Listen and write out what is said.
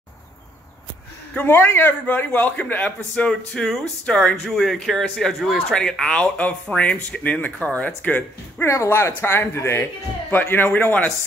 Good morning, everybody. Welcome to episode 2, starring Julia and Kara. See how Julia's trying to get out of frame. She's getting in the car. That's good. We don't have a lot of time today, but, you know, we don't want to